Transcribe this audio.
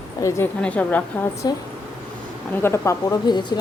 আর এই যে এখানে সব রাখা আছে। আমি কটা পাঁপড়ও ভেজেছিলাম।